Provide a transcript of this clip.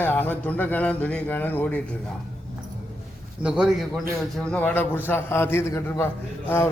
அவன் துண்டக்கானன் துணிக்கானன் ஓடிட்டுருக்கான். இந்த கோரிக்கை கொண்டு வச்சோம்னா வாடா புருஷா, தீர்த்து கட்டுருப்பா.